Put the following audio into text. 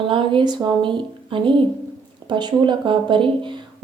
అలాగే స్వామీ! అని పశువుల కాపరి.